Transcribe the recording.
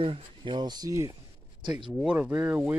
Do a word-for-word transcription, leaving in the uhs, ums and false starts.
Y'all see it? Takes water very well.